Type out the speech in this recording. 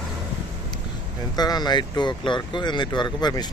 ఎంత night 2 o'clock వరకు ఎన్నిటి వరకు పర్మిషన్.